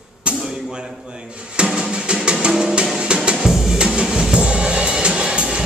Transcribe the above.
So you wind up playing.